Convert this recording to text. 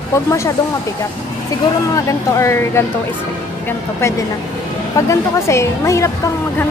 Huwag masyadong mabigat. Siguro mga ganto or ganto is ganto, pwede na. Pag ganto kasi, mahirap kang maghanap.